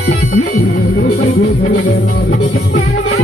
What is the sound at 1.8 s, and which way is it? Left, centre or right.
Music, left.